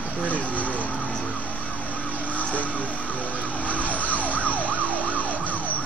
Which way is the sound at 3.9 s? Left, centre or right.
Left.